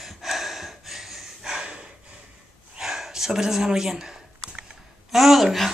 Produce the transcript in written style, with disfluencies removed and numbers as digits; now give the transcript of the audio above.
So it doesn't happen again. Oh, there we go.